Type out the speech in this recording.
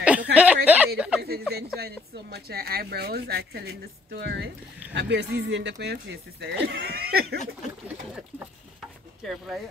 Look at First Lady. First Lady is enjoying it so much. Her eyebrows are telling the story. I bear seasoning the your face, sister. Be careful of your